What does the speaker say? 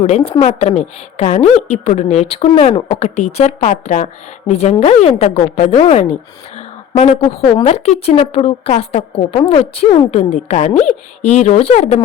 Students మాత్రమే. కానీ ఇప్పుడు నేర్చుకున్నాను ఒక టీచర్ పాత్ర నిజంగా ఎంత గొప్పదో అని. మనకు హోంవర్క్ ఇచ్చినప్పుడు కాస్త కోపం వచ్చి ఉంటుంది. కానీ ఈరోజు అర్థం.